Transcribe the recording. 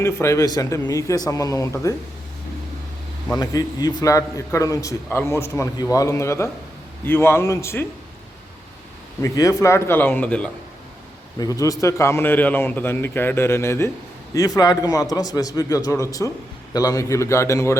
Privacy అంటే మీకే సంబంధం ఉంటుంది. మనకి ఈ ఫ్లాట్ ఇక్కడ నుంచి ఆల్మోస్ట్ మనకి ఈ వాల్ ఉంది కదా, ఈ వాల్ నుంచి మీకు ఏ ఫ్లాట్కి అలా ఉన్నది. ఇలా మీకు చూస్తే కామన్ ఏరియాలో ఉంటుంది అన్ని క్యారిడర్ అనేది. ఈ ఫ్లాట్కి మాత్రం స్పెసిఫిక్గా చూడొచ్చు. ఇలా మీకు వీళ్ళు గార్డెన్ కూడా.